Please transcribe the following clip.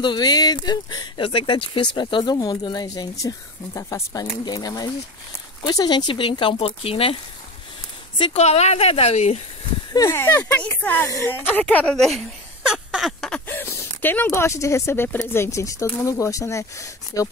Do vídeo. Eu sei que tá difícil pra todo mundo, né, gente? Não tá fácil pra ninguém, né? Mas custa a gente brincar um pouquinho, né? Se colar, né, Davi? É, quem sabe, né? A cara dele. Quem não gosta de receber presente, gente? Todo mundo gosta, né? Seu